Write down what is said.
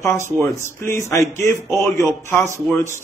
Passwords. Please, I gave all your passwords.